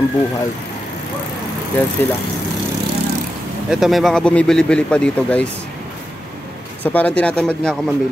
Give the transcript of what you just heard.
Buhay. Yan sila. Ito, may mga bumibili-bili pa dito, guys. So parang tinatamad nga ako mamili.